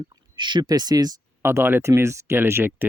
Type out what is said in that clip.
Şüphesiz adaletimiz gelecektir.